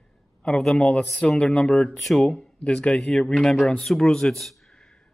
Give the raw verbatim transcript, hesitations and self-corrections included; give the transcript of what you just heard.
Out of them all, that's cylinder number two. This guy here. Remember, on Subarus it's